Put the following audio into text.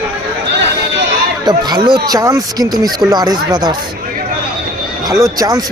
একটা ভালো চান্স কিন্তু মিস করলো RS brothers, ভালো চান্স।